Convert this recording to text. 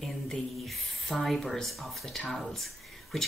in the fibres of the towels, which